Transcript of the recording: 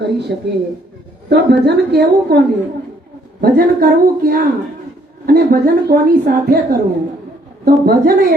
કરી શકે. તો ભજન કેવું કોને, ભજન કરવું ક્યાં અને ભજન કોની સાથે કરવું? તો ભજન.